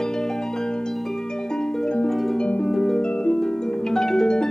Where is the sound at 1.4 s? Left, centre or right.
Left.